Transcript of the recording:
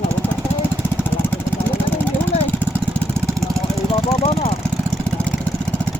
Hindi huli. Ay, bababa na.